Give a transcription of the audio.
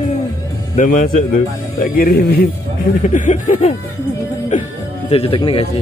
Udah masuk tuh, tak kirimin. Bisa cetak nih gak sih?